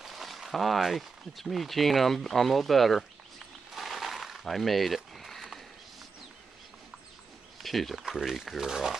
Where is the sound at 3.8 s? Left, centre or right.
Centre.